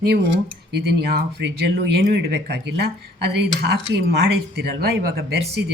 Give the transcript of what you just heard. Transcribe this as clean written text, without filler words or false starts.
ನೀವು ಇದನ್ನು ಯಾವ ಫ್ರಿಜ್ಜಲ್ಲೂ ಏನೂ ಇಡಬೇಕಾಗಿಲ್ಲ. ಆದರೆ ಇದು ಹಾಕಿ ಮಾಡಿರ್ತೀರಲ್ವ, ಇವಾಗ ಬೆರೆಸಿದ್ದೀರ.